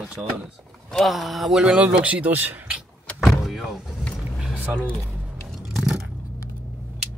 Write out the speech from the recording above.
Chavales. Ah, vuelven los vlogsitos. Oh, yo. Un saludo.